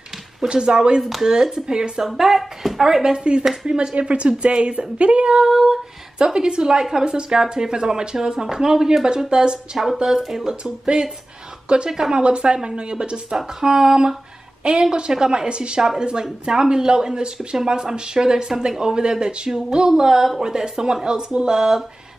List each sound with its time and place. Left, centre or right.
0.4 s a woman's voice: right
1.0 s speech: centre
2.0 s speech: centre
2.8 s a woman's voice: centre
5.5 s speech: centre
6.1 s a woman's voice: right
10.5 s a woman's voice: right
19.9 s speech: centre